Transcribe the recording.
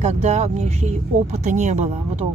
Когда у меня еще и опыта не было. Вот.